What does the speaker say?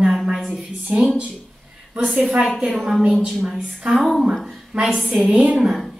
Mais eficiente, você vai ter uma mente mais calma, mais serena.